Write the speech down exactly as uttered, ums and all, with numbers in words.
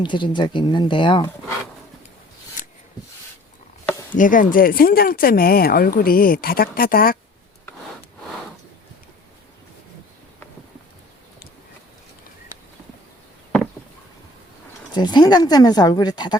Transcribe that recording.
드린 적이 있는데요. 얘가 이제 생장점에 얼굴이 다닥다닥 이제 생장점에서 얼굴이 다닥.